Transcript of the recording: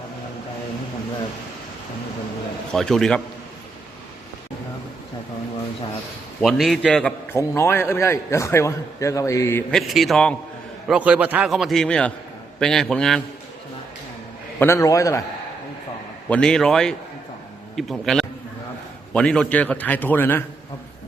เป็นกำลังใจให้ผมด้วยครับผมมีคนด้วย ขอโชคดีครับ ครับชายทองวรชาครับ วันนี้เจอกับธงน้อย เอ้ยไม่ใช่เจอใครวะ เจอกับไอ้เพชรทีทอง เราเคยปะทะเขามาทีไหมเหรอ เป็นไงผลงาน ชนะคะแนน วันนั้นร้อยเท่าไหร่ 22ครับ วันนี้100 22 22กันแล้ว ครับ วันนี้เราเจอกับไทยโทนเลยนะ ครับ